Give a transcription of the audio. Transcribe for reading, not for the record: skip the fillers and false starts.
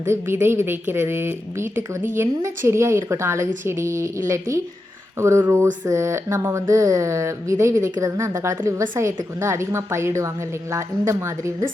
விதை விதைக்கிறது, வீட்டுக்கு வந்து என்ன செடியாக இருக்கட்டும், அழகு செடி இல்லாட்டி ஒரு ரோஸு, நம்ம வந்து விதை விதைக்கிறதுனா அந்த காலத்தில் விவசாயத்துக்கு வந்து அதிகமாக பயிரிடுவாங்க இல்லைங்களா? இந்த மாதிரி வந்து.